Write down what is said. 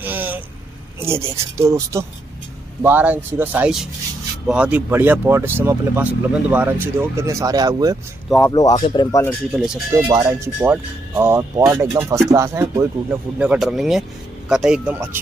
ये देख सकते हो दोस्तों 12 इंची का साइज, बहुत ही बढ़िया पॉट इस समय अपने पास उपलब्ध है। तो 12 इंची देखो कितने सारे आए हुए हैं, तो आप लोग आके प्रेमपाल नर्सरी पर ले सकते हो 12 इंची पॉट। और पॉट एकदम फर्स्ट क्लास है, कोई टूटने फूटने का डर नहीं है, कतई एकदम अच्छे।